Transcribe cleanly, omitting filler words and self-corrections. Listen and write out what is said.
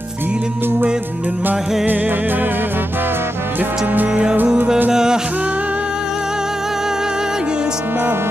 Feeling the wind in my hair, lifting me over the highest mountain.